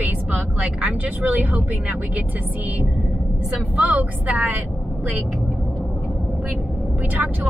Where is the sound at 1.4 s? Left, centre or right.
Right.